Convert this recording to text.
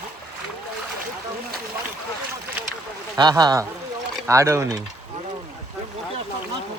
हा हा, आडवणी.